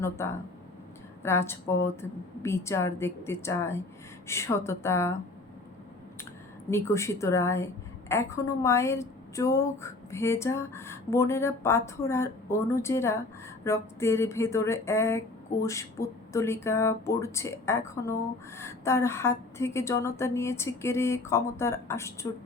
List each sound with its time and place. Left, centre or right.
0.0 s speech: centre
6.7 s speech: centre